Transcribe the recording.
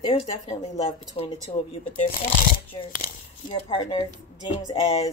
There's definitely love between the two of you, but there's something that your partner deems as